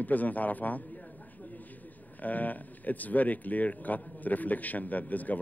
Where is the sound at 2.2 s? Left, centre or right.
Left.